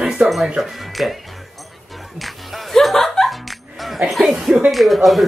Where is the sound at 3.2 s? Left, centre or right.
Centre.